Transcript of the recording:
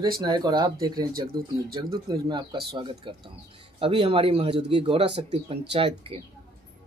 सुरेश नायक और आप देख रहे हैं जगदूत न्यूज। जगदूत न्यूज में आपका स्वागत करता हूं। अभी हमारी मौजूदगी गौरा शक्ति पंचायत के।